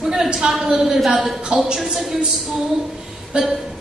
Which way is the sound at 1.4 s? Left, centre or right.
Right.